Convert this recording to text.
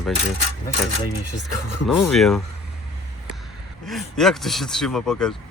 Będzie. Weź to zdejmij wszystko. No mówiłem. Jak to się trzyma, pokaż.